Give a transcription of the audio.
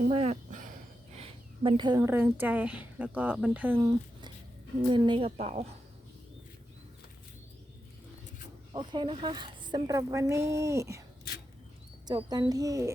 มาก บันเทิงเริงใจแล้วก็บันเทิง เงินในกระเป๋า โอเคนะคะสำหรับวันนี้ จบกันที่